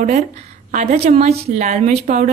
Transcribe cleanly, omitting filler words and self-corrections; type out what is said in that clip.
आधा चम्मच लाल मिर्च पाउडर।